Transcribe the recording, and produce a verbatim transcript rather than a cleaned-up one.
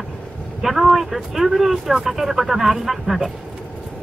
やむを得ず急ブレーキをかけることがありますので。